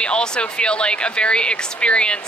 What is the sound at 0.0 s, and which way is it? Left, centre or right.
Speech, centre.